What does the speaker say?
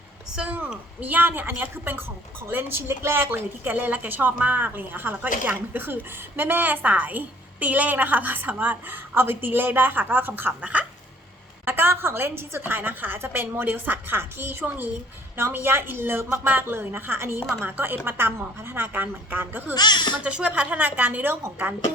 ซึ่งมิย่าเนี่ยอันเนี้ยคือเป็นของของเล่นชิ้นแรกๆเลยที่แกเล่นและแกชอบมากอะไรอย่างเงี้ยค่ะ แล้วก็อีกอย่างหนึงก็คือแม่ๆสายตีเลขนะคะก็สามารถเอาไปตีเลขได้ค่ะ ก็ขำๆนะคะ แล้วก็ของเล่นชิ้นสุดท้ายนะคะ จะเป็นโมเดลสัตว์ค่ะที่ช่วงนี้น้องมิย่า in love มากๆเลยนะคะ อันนี้มามาก็ F มาตามหมอพัฒนาการเหมือนกัน ก็คือมันจะช่วยพัฒนาการในเรื่องของการพู